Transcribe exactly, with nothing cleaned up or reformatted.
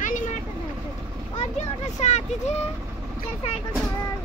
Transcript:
अनि माटो झर्छ। अझै एउटा साथी थियो, त्यहाँ साइकल।